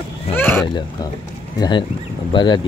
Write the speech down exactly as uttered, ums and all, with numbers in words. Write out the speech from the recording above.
हाँ ले लो, हाँ, नहीं बड़ा।